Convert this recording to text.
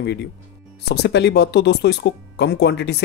Video. सबसे पहली बात तो दोस्तों, इसको कम क्वांटिटी से